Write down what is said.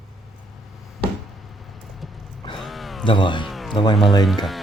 Давай, давай, маленька.